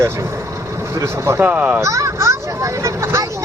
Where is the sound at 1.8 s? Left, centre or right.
Right.